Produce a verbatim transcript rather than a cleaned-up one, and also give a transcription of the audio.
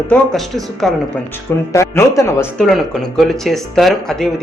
కష్ట సుఖాలను పంచుకుంటారు. నూతన వస్తువులను కొనుగోలు చేస్తారు. అదేవిధంగా.